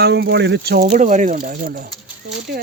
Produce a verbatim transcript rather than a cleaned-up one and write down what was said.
ആകുമ്പോൾ ഇത് ചുവട് വരെ ഇതുണ്ട്, ഇതുണ്ടോ?